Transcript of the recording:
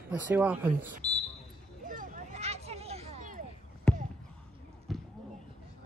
Let's see what happens.